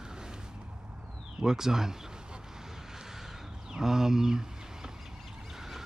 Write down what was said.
Work zone.